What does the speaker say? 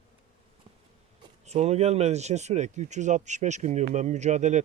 Sonu gelmediği için sürekli 365 gün diyorum ben mücadele.